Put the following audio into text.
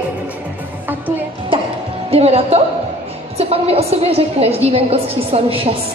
A to je... Tak, jdeme na to? Co pak mi o sobě řekneš, dívenko s číslem 6?